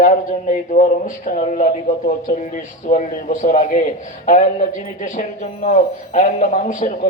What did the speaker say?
যার জন্য এই দোয়ার অনুষ্ঠান আল্লাহ বিগত 40-44 বছর আগে আল্লাহ যিনি দেশের জন্য আল্লাহ মানুষের।